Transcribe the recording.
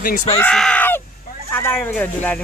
Anything spicy? I'm not even gonna do that.